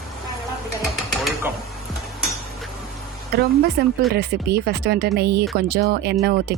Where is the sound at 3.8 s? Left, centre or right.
Right.